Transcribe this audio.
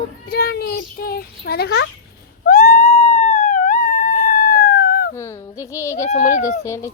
জানিতে দেখো। দেখি এই গাছে মরি দিচ্ছে।